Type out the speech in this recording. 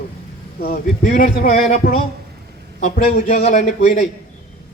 PV Narasimharao అయినప్పుడు అప్పుడే ఉద్యోగాలు అన్నీ పోయినాయి.